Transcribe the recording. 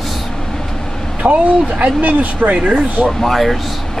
Told administrators. Fort Myers.